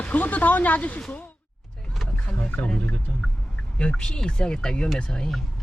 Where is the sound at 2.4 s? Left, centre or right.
Left.